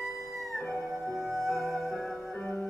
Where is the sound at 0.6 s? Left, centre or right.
Centre.